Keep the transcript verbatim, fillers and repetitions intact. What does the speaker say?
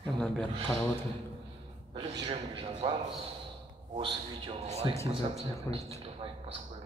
Мынаның бәрін қарап отырмын. Біліп жүремінге жазыламыз. Осы видеоға лайк басамыз, міндетті түрде лайк басып.